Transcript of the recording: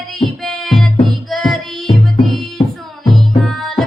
میری بینتی غریب دی سنی مالک۔